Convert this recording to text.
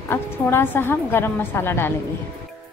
अब थोड़ा सा हम गरम मसाला डालेंगे।